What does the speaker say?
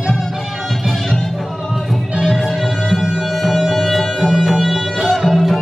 (no speech)